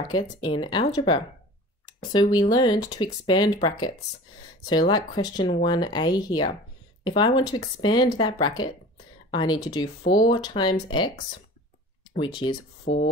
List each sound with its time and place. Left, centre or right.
0.1 s speech: centre
2.3 s speech: centre
10.0 s speech: left
12.2 s speech: centre
12.8 s speech: left